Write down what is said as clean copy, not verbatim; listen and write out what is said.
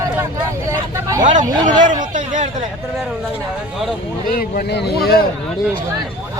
3 பேர் மொத்தம் இதே இடத்துல. எத்தனை பேர் வந்தாங்க? முடிவு பண்ணி நீ முடிவு பண்ணி.